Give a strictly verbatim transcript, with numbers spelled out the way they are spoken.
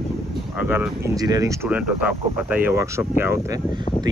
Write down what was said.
अगर engineering student हो तो आपको पता ही है वर्कशॉप क्या होते हैं। तो।